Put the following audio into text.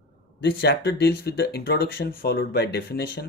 This chapter deals with the introduction followed by definition.